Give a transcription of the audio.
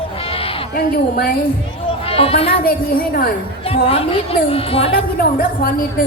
ยังอยู่ไหม ออกมาหน้าเวทีให้หน่อย ขอนิดหนึ่งขอเด้อพี่น้องเด้อขอนิดหนึ่ง